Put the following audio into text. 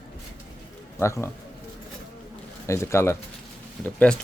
রাখো না। এই যে কালার, এটা পেস্ট।